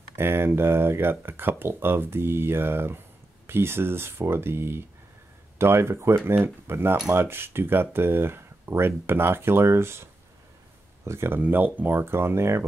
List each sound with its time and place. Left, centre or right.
0.1 s speech: right
11.1 s speech: right